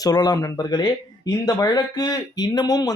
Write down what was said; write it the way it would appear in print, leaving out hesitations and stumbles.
சொல்லலாம் நண்பர்களே. இந்த வழக்கு இன்னமும்.